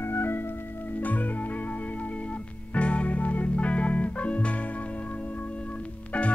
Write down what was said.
(no speech)